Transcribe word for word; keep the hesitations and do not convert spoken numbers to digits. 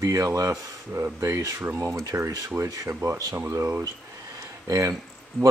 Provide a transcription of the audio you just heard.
B L F uh, base for a momentary switch. I bought some of those. And what